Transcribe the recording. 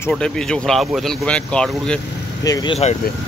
छोटे पीस जो ख़राब हुए थे उनको मैंने काट कूट के फेंक दिया साइड पे।